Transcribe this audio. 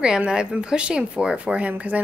That I've been pushing for him because I